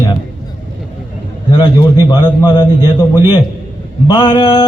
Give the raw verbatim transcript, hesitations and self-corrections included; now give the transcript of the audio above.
યાર, જરા જોરથી ભારત માતાની જય તો બોલીએ. ભારત.